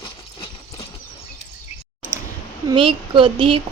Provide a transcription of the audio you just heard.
मी कधीही.